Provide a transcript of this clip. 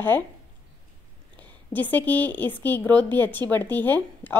है, जिससे कि इसकी ग्रोथ भी अच्छी बढ़ती है।